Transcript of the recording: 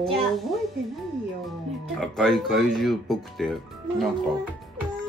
覚えてないよ。赤い怪獣っぽくて、なんか。